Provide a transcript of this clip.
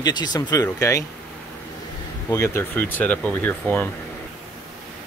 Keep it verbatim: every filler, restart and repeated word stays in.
Get you some food, okay? We'll get their food set up over here for them.